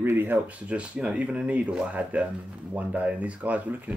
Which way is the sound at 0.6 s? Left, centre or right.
Right.